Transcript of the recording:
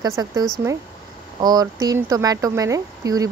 कर सकते हो उसमें। और 3 टोमेटो मैंने प्यूरी।